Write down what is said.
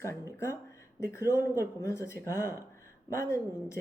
거 아닙니까? 근데 그러는 걸 보면서 제가 많은 이제